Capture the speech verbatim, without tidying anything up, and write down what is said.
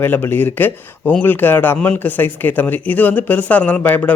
Available இருக்குது. உங்களுக்கு அம்மனுக்கு சைஸ்க்கு ஏற்ற மாதிரி இது வந்து பெருசாக இருந்தாலும் பயப்பட.